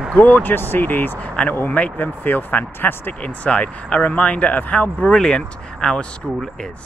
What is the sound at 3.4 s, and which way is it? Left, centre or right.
Speech, left.